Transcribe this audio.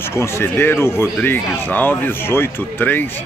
Conselheiro Rodrigues Alves, 83.